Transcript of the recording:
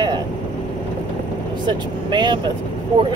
Of such mammoth proportions.